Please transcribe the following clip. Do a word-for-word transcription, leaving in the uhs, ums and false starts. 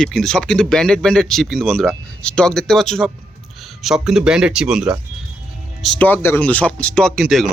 কিন্তু সব কিন্তু ব্র্যান্ডেড ব্র্যান্ডেড ছিপ কিন্তু বন্ধুরা। স্টক দেখতে পাচ্ছ, সব সব কিন্তু ব্র্যান্ডেড ছিপ বন্ধুরা। স্টক দেখো সুন্দর, সব স্টক কিন্তু এগুলো।